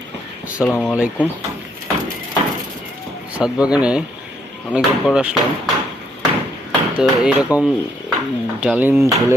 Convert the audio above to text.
আসসালামু আলাইকুম। ছাদ বাগানে অনেকদিন পর আসলাম। তো এইরকম ডালিম ঝুলে।